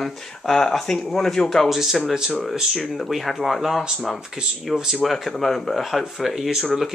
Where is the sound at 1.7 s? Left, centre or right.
Centre.